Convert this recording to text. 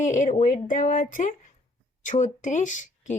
এর ওয়েট দেওয়া আছে 36 কি।